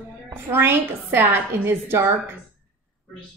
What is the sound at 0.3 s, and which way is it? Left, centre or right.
A woman's voice, right.